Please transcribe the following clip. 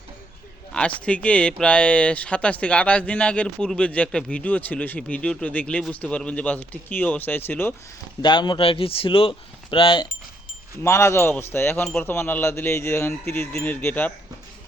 আজ থেকে প্রায় 27 থেকে 28 দিন আগের পূর্বের যে একটা ভিডিও ছিল, সেই ভিডিওটা দেখলেই বুঝতে পারবেন যে বাছুরটি কী অবস্থায় ছিল। ডার্মাটাইটিস ছিল, প্রায় মারা যাওয়া অবস্থায়। এখন বর্তমান আল্লাহ দিলে এই যে দেখেন 30 দিনের গেট আপ।